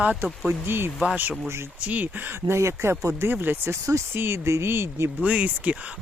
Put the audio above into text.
Багато подій в вашому житті, на яке подивляться сусіди, рідні, близькі.